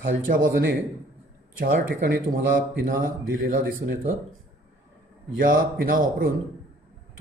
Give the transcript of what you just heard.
खालच्या बाजूने चार ठिकाणी तुम्हाला पिना दिलेला दिसून येतात. या पिना वापरून.